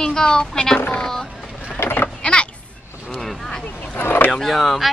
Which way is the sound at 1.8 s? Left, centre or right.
Left.